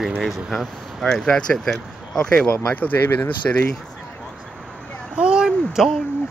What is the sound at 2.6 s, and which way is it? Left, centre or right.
Speech, left.